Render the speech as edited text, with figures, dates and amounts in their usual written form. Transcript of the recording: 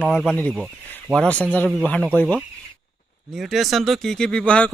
Normal পানী দিব, water চেঞ্জাৰটো ব্যৱহাৰ নকৰিব। নিউট্ৰিশ্যনটো কি কি ব্যৱহাৰ?